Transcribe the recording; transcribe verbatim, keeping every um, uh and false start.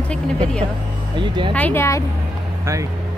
Taking a video. Are you dancing? Hi, Dad. Hi.